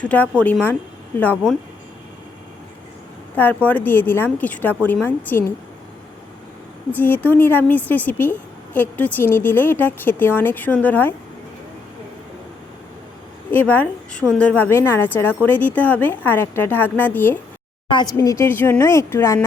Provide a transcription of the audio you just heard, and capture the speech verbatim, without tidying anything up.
কিছুটা পরিমাণ লবণ, তারপর দিয়ে দিলাম কিছুটা পরিমাণ চিনি। যেহেতু নিরামিষ রেসিপি, একটু চিনি দিলে এটা খেতে অনেক সুন্দর হয়। এবার সুন্দরভাবে নাড়াচাড়া করে দিতে হবে আর একটা ঢাকনা দিয়ে পাঁচ মিনিটের জন্য একটু রান্না।